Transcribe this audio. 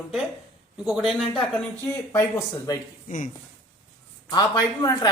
ఉంటే ఇంకొకటి ఏంటంటే అక్కడ నుంచి పైప్ వస్తుంది బయటికి. ఆ పైపు మనం.